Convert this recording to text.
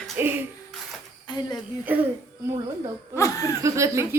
I love you. മുള്ളുണ്ടോ? അല്ലെങ്കിൽ.